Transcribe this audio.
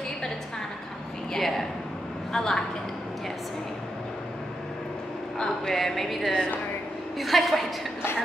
Cute, but it's kind of comfy. Yeah. I like it. Yeah, same. I would wear maybe the... You like, wait.